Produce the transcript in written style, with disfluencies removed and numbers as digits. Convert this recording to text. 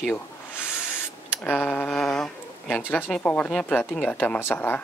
Yang jelas ini powernya berarti nggak ada masalah.